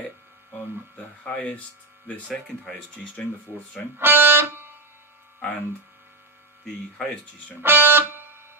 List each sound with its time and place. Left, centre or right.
1.2 s speech: left
2.2 s speech: centre
4.0 s speech: right
7.6 s music: right